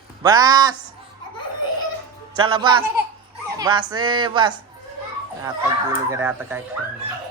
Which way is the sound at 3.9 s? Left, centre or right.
Centre.